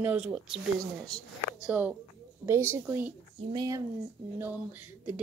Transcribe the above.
Knows what's business. So basically, you may have known the